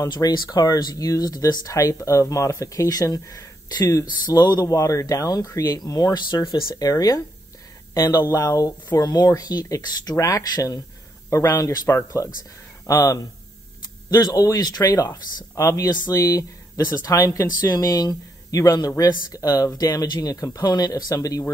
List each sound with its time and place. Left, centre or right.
0.1 s speech: left
4.6 s speech: left
6.1 s speech: left
6.7 s speech: left
20.6 s speech: left